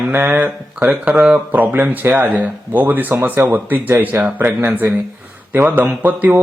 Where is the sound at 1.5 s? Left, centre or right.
Right.